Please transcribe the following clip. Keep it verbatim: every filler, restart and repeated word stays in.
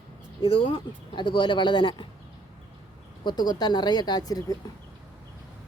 இதுவும் அதுபோல் வழுதனை கொத்து கொத்தாக நிறைய காய்ச்சிருக்கு.